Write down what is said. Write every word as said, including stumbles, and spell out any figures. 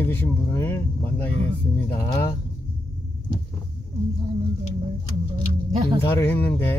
드신 분을 만나게 됐습니다. 인사하는데 뭘 안 보입니다. 인사를 했는데.